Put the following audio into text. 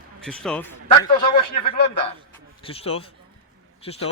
Krzysztof? Tak to żałośnie wygląda. Krzysztof? Krzysztof?